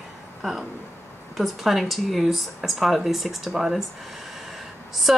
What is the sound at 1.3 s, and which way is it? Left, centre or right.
Speech, centre.